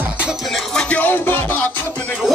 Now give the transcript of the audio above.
I clip a nigga. Like your old baba, I clip a nigga.